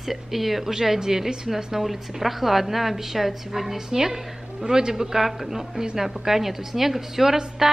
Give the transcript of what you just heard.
И уже оделись, у нас на улице прохладно, обещают сегодня снег. Вроде бы как, ну, не знаю, пока нету снега, все растает.